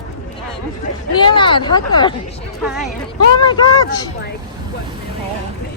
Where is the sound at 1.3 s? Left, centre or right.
Centre.